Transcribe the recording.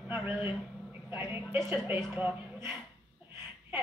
Not really. Exciting. It's just baseball.